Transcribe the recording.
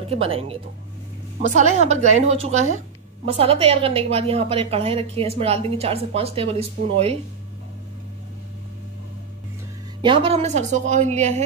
के बनाएंगे। तो मसाला यहाँ पर ग्राइंड हो चुका है। मसाला तैयार करने के बाद यहाँ पर एक कढ़ाई रखी है, इसमें डाल देंगे 4 से 5 table spoon oil. यहाँ पर हमने सरसों का ऑयल लिया है।